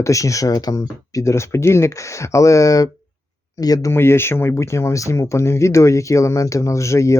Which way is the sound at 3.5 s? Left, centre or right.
Left.